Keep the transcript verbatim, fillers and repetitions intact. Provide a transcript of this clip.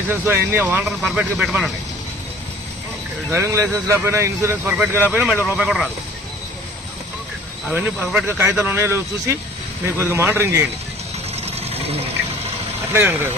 Licence అవన్నీ owner పర్ఫెక్ట్గా పెట్టమనండి. Driving licence లేకపోయినా, ఇన్సూరెన్స్ పర్ఫెక్ట్గా లేకపోయినా మళ్ళీ రూపాయి కూడా రాదు. అవన్నీ పర్ఫెక్ట్గా కాగితాలు ఉన్నాయో లేవో చూసి మీరు కొద్దిగా మానిటరింగ్ చేయండి. అట్లాగే వెంకటేశ్వర.